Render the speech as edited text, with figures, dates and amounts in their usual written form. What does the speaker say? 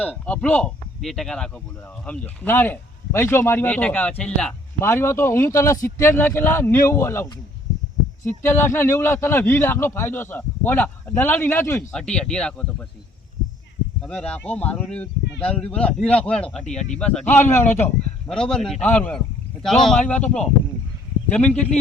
અભલો. 2% રાખો, બોલો સમજો. ના રે ભાઈ, જો મારી વાત બે ટકા છેલ્લા. મારી વાત તો હું તને 70 ના કેટલા 90 હલાવું છું. 70 લાખના 90 લાખ, તને 20 લાખનો ફાયદો છે. કોડા દલાલી ના જોઈશ. અઢી અઢી રાખો તો પછી. તમે રાખો, મારું નહીં બધાનું નહીં, બરાબર અઢી રાખો હેડો. અઢી અઢી બસ અઢી. હારું હેડો જો. બરોબર ને? હારું હેડો. ચાલો. જો મારી વાત સાંભળો. જમીન કેટલી?